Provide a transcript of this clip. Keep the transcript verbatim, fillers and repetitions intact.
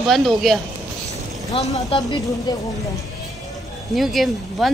बंद हो गया। हम तब भी ढूंढते घूम रहे। न्यू कैंप बंद।